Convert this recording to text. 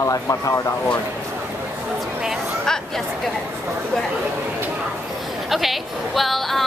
MyLifeMyPower.org. Yes, go ahead. Go ahead. Okay, well,